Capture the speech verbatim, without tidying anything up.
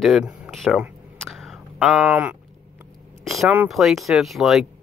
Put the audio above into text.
Dude. So, um, some places like